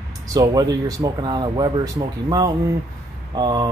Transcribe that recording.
So whether you're smoking on a Weber Smoky Mountain,